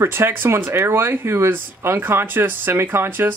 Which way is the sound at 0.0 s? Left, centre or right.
Right.